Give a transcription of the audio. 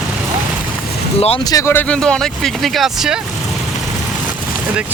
লঞ্চে করে কিন্তু অনেক পিকনিক আসছে।